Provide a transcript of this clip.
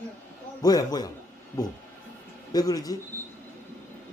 뭐야, 뭐야, 뭐? 왜 그러지?